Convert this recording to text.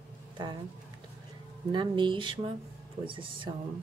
tá? Na mesma posição.